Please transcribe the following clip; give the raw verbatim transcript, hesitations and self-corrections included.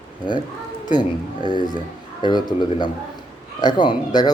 এক তিন, এই যে এভাবে তুলে দিলাম। এখন দেখা।